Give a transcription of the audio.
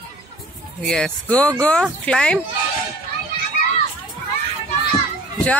Yes, go, go, climb.